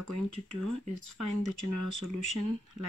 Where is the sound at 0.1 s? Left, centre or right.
Right.